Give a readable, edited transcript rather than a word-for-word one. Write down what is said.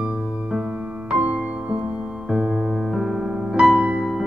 (no speech)